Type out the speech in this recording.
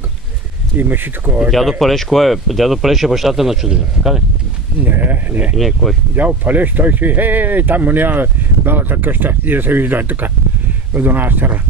Имаше такова. Дядо Палеш кой е? Дядо Палеш е бащата на Чудрина, така ли? Не, не. Не, кой? Дядо Палеш, той си, там няма бялата къща, и да се вижда тук, от една страна.